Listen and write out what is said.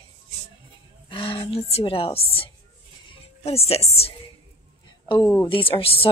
Let's see what else. What is this? Oh, these are so